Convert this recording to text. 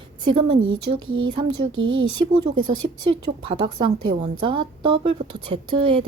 지금은 2주기, 3주기, 15족에서 17족 바닥 상태 원자 W부터 Z에